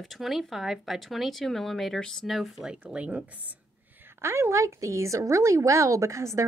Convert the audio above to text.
25 by 22 millimeter snowflake links. I like these really well because they're